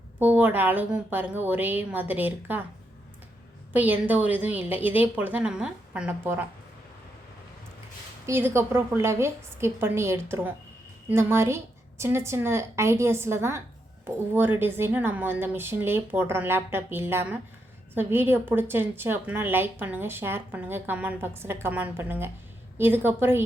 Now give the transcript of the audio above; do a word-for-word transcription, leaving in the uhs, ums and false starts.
பூவோட அளவும் பாருங்கள், ஒரே மாதிரி இருக்கா? இப்போ எந்த ஒரு இதுவும் இல்லை. இதே போல் தான் நம்ம பண்ண போகிறோம். இப்போ இதுக்கப்புறம் ஃபுல்லாகவே ஸ்கிப் பண்ணி எடுத்துருவோம். இந்த மாதிரி சின்ன சின்ன ஐடியாஸில் தான் ஒவ்வொரு டிசைனும் நம்ம இந்த மிஷின்லேயே போடுறோம், லேப்டாப் இல்லாமல். ஸோ வீடியோ பிடிச்சிருந்துச்சி அப்படின்னா லைக் பண்ணுங்கள், ஷேர் பண்ணுங்கள், கமெண்ட் பாக்ஸில் கமெண்ட் பண்ணுங்கள். இதுக்கப்புறம்.